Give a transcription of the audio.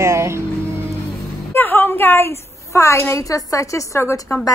We're home, guys. Finally, it was such a struggle to come back.